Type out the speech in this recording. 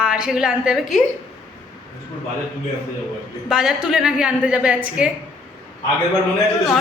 আর সেগুলো আনতে হবে কি? বাজার তুলে আনতে যাবো আজকে। বাজার তুলে নাকি আনতে যাবে আজকে। আগের বার মনে আছে তো?